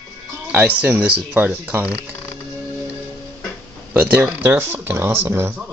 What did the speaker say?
I assume this is part of the comic. But they're fucking awesome though.